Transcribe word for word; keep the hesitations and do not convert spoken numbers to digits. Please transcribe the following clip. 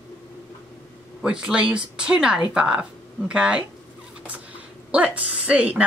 which leaves two ninety-five, okay? Let's see. Now,